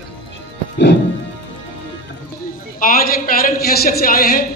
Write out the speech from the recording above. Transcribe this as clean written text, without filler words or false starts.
आज एक पेरेंट की हैसियत से आए हैं।